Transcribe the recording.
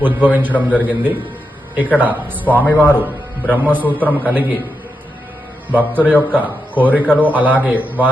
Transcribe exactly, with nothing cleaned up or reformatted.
ఉద్భవించడం జరిగింది. ఇక్కడ స్వామివారు బ్రహ్మసూత్రం కలిగి భక్తుల యొక్క కోరికలు అలాగే.